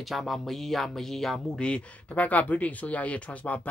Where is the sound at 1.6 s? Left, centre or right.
Left.